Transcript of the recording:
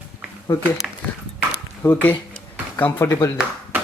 Okay okay, comfortable ಇದೆ.